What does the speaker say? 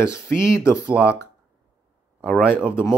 Feed the flock, all right, of the